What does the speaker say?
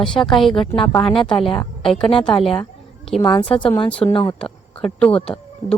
अशा काही घटना पाहण्यात आल्या, ऐकण्यात आल्या की माणसाचं मन सुन्न होतं, खट्टू होतं.